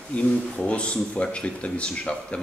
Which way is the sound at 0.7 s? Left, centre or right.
Left.